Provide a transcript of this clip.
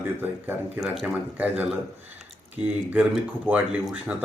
देतो आहे, कारण की राज्यामध्ये काय झालं की गरमी खूप वाढली, उष्णता.